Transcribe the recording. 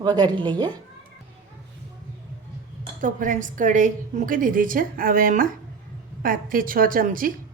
વઘારી લઈએ. તો ફ્રેન્ડ્સ, કઢાઈ મૂકી દીધી છે. હવે એમાં 5થી 6 ચમચી.